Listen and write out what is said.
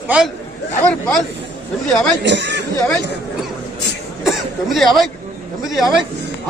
రూపాయలు, 50 రూపాయలు, 950, 950, 950, 950.